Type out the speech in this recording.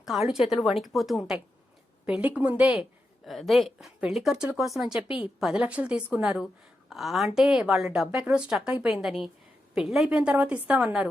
కాళ్ళు చేతులు వణికిపోతూ ఉంటాయి. పెళ్లికి ముందే అదే పెళ్లి ఖర్చుల కోసం అని చెప్పి 10 లక్షలు తీసుకున్నారు. అంటే వాళ్ళ డబ్బు ఎక్కడో స్ట్రక్ అయిపోయిందని పెళ్ళి అయిపోయిన తర్వాత ఇస్తామన్నారు.